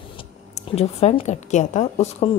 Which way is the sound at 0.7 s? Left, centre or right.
Left.